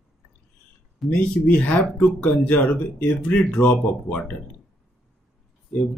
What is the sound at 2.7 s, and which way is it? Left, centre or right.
Speech, left.